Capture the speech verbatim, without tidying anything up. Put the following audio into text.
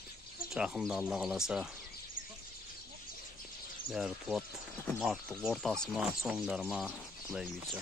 Жақында, Алла қаласа, бәрі туады. Марттың ортасы ма, соңдары ма, құдай бұйырса.